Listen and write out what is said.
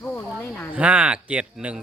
โทรอยู่ในหน้า 571